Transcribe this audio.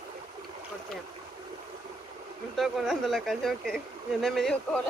Porque me estoy acordando la canción que Yané me dijo que.